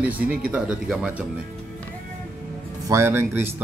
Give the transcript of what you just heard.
Di sini kita ada tiga macam nih. Firelands Crystal.